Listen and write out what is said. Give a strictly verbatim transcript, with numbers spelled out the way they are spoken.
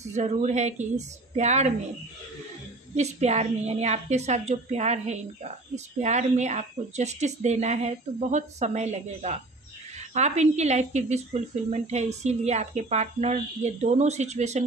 ज़रूर है कि इस प्यार में इस प्यार में यानी आपके साथ जो प्यार है इनका, इस प्यार में आपको जस्टिस देना है तो बहुत समय लगेगा। आप इनकी लाइफ की विश फुलफिलमेंट है, इसीलिए आपके पार्टनर ये दोनों सिचुएशन।